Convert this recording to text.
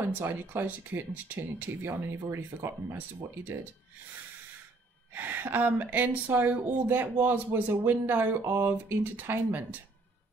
Inside, you close your curtains, you turn your TV on, and you've already forgotten most of what you did. And so all that was was a window of entertainment.